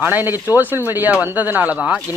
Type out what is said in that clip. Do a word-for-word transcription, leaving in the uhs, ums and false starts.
ஆனால் இன்னைக்கு social media வந்ததுனால தான்.